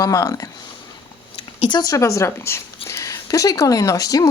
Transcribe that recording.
Łamany. I co trzeba zrobić? W pierwszej kolejności